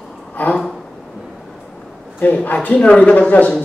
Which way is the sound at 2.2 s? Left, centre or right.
Left.